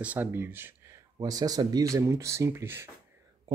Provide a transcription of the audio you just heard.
Acessar BIOS. O acesso a BIOS é muito simples.